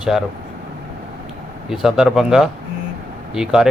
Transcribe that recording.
ఈ సందర్భంగా ఈ కార్య.